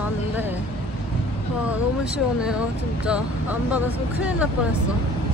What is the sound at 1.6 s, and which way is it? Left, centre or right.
Speech, centre.